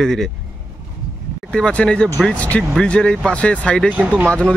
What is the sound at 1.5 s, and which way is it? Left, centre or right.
Speech, centre.